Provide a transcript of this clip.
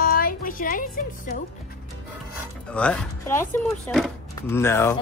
Wait, should I add some soap? What? Should I add some more soap? No.